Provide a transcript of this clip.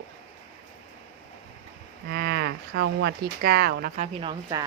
เข้างวดที่ 9 นะคะ พี่น้องจ๋า